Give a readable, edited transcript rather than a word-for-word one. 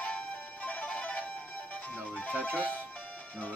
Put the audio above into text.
Another Tetris. Another